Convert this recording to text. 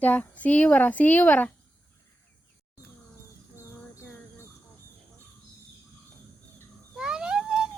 See you പറ, C U പറ.